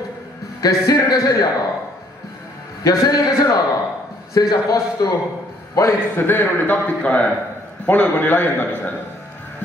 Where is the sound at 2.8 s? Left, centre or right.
Left.